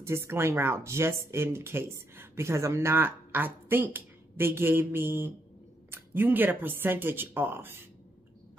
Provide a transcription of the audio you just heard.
Disclaimer out just in case, because I'm not, I think they gave me, you can get a percentage off.